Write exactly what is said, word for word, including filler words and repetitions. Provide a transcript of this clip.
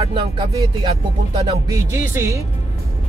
Ng Cavite at pupunta ng B G C.